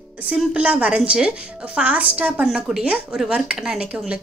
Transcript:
சிம்பிளாக வரைஞ்சி ஃபாஸ்ட்டாக பண்ணக்கூடிய ஒரு ஒர்க் நான் இன்றைக்கி உங்களுக்கு.